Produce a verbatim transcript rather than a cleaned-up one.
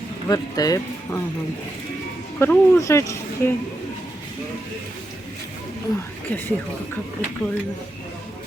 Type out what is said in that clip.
Вертеп. Ага. Кружечки. Ой, яка фігурка прикольна.